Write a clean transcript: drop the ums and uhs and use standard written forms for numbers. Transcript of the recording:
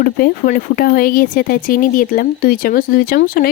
ফুটবে, মানে ফুটা হয়ে গিয়েছে, তাই চিনি দিয়ে দিলাম 2 চামচ, 2 চামচও নয়।